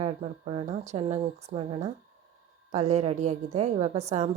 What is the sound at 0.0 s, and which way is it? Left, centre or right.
A woman's voice, right.